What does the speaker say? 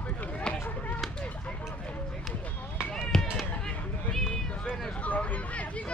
Finish, Brody.